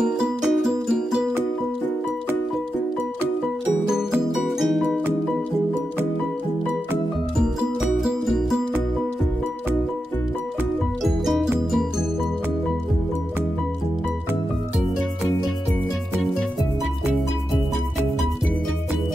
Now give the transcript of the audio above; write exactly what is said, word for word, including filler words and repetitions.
(no speech)